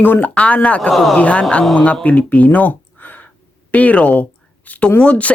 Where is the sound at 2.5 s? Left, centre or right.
Left.